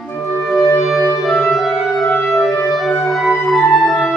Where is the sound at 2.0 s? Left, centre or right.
Centre.